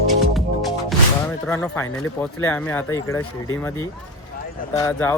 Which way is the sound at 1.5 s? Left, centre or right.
Centre.